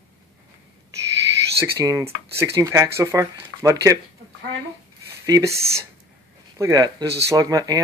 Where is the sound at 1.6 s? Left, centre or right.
Right.